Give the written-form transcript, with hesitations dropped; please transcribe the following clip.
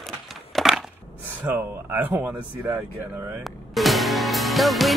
So I don't want to see that again, all right?